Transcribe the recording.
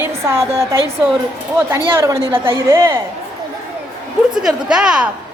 தயிர் சாதம், தயிர் சோறு. ஓ, தனியாக வர குழந்தைங்களா தயிர் குடிச்சுக்கிறதுக்கா?